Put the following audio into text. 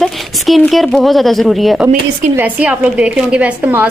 Skin care बहुत ज़्यादा ज़रूरी है। और मेरी स्किन वैसे ही आप लोग देख रहे होंगे, वैसे तो मास्क।